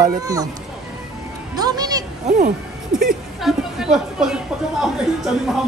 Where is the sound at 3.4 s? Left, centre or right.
Centre.